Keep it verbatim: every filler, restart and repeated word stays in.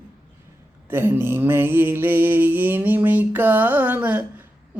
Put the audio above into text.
தனிமையிலே இனிமை காண.